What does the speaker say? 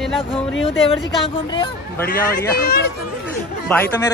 घूम रही हूँ। देवर जी कहाँ घूम रहे हो? बढ़िया बढ़िया भाई तो मेरे।